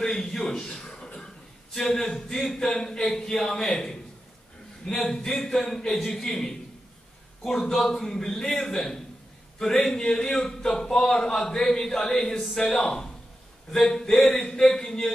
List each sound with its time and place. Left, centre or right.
0.0 s a sound: centre
1.7 s speech: centre
5.4 s speech: centre
14.2 s speech: left
14.5 s speech: centre